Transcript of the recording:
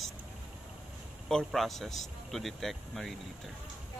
Or process to detect marine litter.